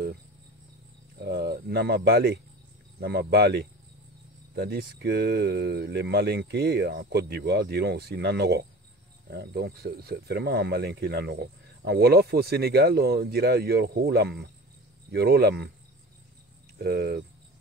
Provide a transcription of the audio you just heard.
Namabale, Namabale. Tandis que les Malinké en Côte d'Ivoire diront aussi Nanoro. Hein, donc c'est vraiment en malinké Nanoro. En Wolof au Sénégal, on dira Yorholam. Yorolam.